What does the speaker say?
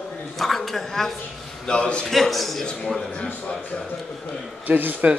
Vodka half. No, it's more than half vodka. Jay just finished.